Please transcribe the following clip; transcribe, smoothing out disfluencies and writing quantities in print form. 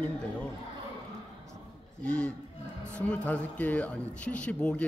인데요. 이 25개 아니 75개.